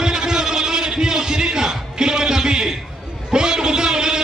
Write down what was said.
Barabarani pia ushirika kilomita 2. Kwa hiyo ndugu zangu.